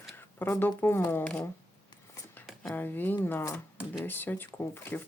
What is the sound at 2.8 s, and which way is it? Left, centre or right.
Speech, left.